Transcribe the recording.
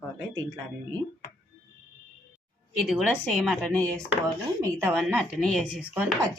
దీంట్లో అన్నీ. ఇది కూడా సేమ్ అట్లనే చేసుకోవాలి. మిగతావన్నీ అట్లనే చేసేసుకొని కట్.